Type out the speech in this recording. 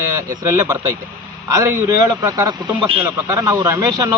ಹೆಸರಲ್ಲೇ ಬರ್ತೈತೆ. ಆದರೆ ಇವ್ರು ಹೇಳೋ ಪ್ರಕಾರ, ಕುಟುಂಬಸ್ಥರು ಹೇಳೋ ಪ್ರಕಾರ, ನಾವು ರಮೇಶ್ ಅನ್ನೋ.